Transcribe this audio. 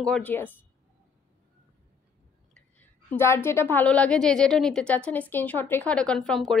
Gorgeous. যার যেটা ভালো লাগে, যে যেটা নিতে চাচ্ছেন স্ক্রিনশট রেখে অর্ডার কনফার্ম করে।